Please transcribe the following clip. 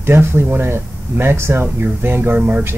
Definitely want to max out your Vanguard marks.